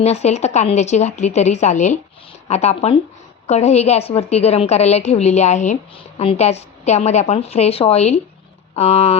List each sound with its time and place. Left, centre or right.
0.0 s a woman's voice: left